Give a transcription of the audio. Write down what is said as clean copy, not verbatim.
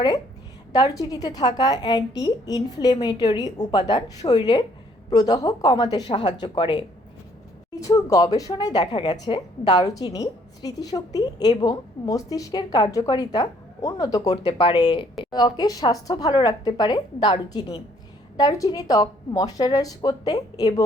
দারুচিনিতে থাকা anti inflammatory উপাদান শরীরের প্রদাহ কমাতে সাহায্য করে। কিছু গবেষণায় দেখা গেছে দারুচিনি স্মৃতিশক্তি এবং মস্তিষ্কের কার্যকারিতা উন্নত করতে পারে। ত্বকের স্বাস্থ্য ভালো রাখতে পারে দারুচিনি। দারুচিনি ত্বক ময়শ্চারাইজ করতে এবং